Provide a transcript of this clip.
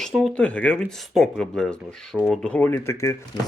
Коштувати гривень 100 приблизно, що доволі таки.